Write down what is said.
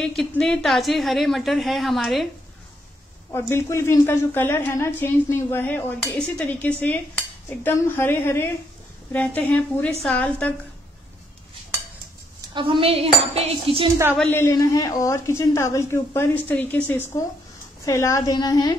कितने ताजे हरे मटर है हमारे, और बिल्कुल भी इनका जो कलर है ना चेंज नहीं हुआ है, और ये इसी तरीके से एकदम हरे हरे रहते हैं पूरे साल तक। अब हमें यहाँ पे एक किचन टॉवल ले लेना है और किचन टॉवल के ऊपर इस तरीके से इसको फैला देना है।